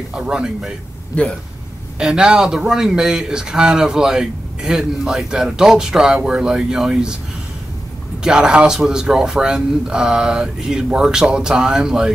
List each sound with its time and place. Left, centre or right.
0.1 s a man's voice: centre
1.1 s speech: left
2.0 s a man's voice: centre
8.2 s a man's voice: centre